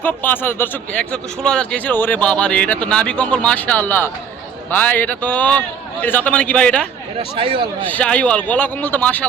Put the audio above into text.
5,000। দর্শক, 1,16,000 চেয়েছিল। ওরে বাবা রে, এটা তো নাভি কম্বল, মাশাআল্লাহ। ভাই, এটা যাতে মানে কি ভাই এটা? এটা শাহিওয়াল ভাই। শাহিওয়াল, গলা কম্বল তো মাশাআল্লাহ।